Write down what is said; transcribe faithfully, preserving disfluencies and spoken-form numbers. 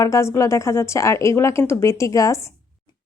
গাছগুলো দেখা যাচ্ছে। আর এগুলা কিন্তু বেতি গাছ।